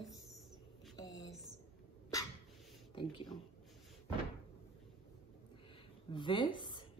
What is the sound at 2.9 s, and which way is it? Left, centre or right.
Speech, centre.